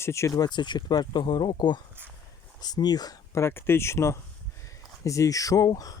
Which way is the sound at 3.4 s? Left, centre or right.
Left.